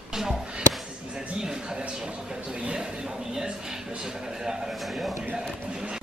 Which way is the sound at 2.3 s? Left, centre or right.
Right.